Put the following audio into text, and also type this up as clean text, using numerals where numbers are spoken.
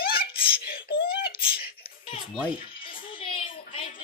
It's white.